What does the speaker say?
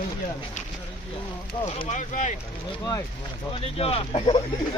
ભાઈ.